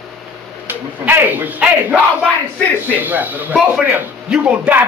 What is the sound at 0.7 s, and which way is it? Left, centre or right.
A man's voice, right.